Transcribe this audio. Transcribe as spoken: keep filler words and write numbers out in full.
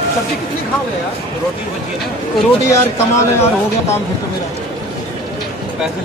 सब्जी कितनी खाओगे यार? रोटी बची है ना। तो रोटी यार कमाल है यार, हो गया काम फिर तो मेरा। पैसे।